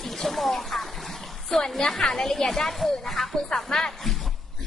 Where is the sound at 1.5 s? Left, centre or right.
Centre.